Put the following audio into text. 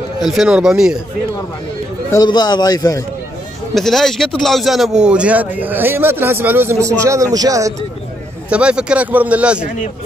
2400. 2400. هذا بضاعة ضعيفة هاي. مثل هاي إيش قد تطلع أوزان أبو جهاد؟ هي ما تنحسب على الوزن، بس مشان المشاهد تبى يفكرها أكبر من اللازم. يعني.